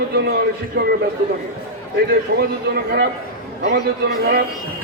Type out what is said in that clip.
জন্য অনেক শিক্ষকরা ব্যস্ত থাকে। এটা সমাজের জন্য খারাপ, আমাদের জন্য খারাপ।